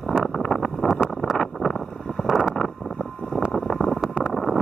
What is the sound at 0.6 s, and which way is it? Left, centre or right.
Vehicle, centre.